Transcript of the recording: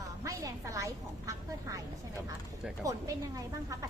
ไม่แลนด์สไลด์ของพรรคเพื่อไทยใช่ไหมคะ ใช่ครับ ผลเป็นยังไงบ้างคะ